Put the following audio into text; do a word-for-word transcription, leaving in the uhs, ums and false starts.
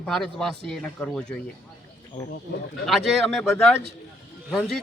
ભારતવાસીએ કરવો જોઈએ. આજે અમે બધા જ રણજીત.